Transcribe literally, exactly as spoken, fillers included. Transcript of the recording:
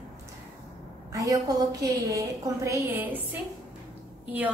Aí eu coloquei, comprei esse e